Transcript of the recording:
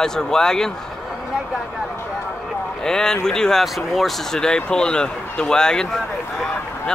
Wagon. And we do have some horses today pulling the wagon. That